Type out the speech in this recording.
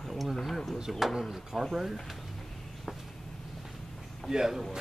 That one under there, was there one under the carburetor? Yeah, there was.